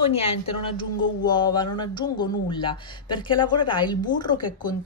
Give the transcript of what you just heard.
Niente, non aggiungo uova, non aggiungo nulla, perché lavorerà il burro che contiene.